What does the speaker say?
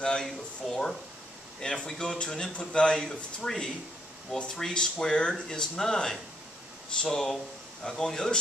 Value of 4. And if we go to an input value of 3, well, 3 squared is 9. So going the other